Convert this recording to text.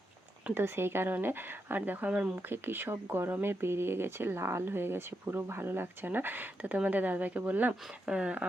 তো সেই কারণে। আর দেখো আমার মুখে কী সব গরমে বেরিয়ে গেছে, লাল হয়ে গেছে পুরো, ভালো লাগছে না। তো তোমাদের দাদাভাইকে বললাম।